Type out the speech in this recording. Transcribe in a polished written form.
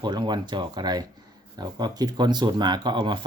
ผลรางวัลจะออกอะไร เราก็คิดค้นสูตรมาก็เอามา